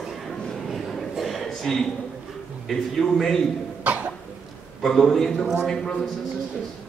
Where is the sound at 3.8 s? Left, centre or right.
Right.